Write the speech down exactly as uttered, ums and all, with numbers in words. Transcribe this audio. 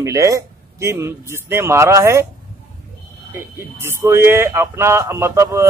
मिले कि जिसने मारा है, जिसको ये अपना मतलब।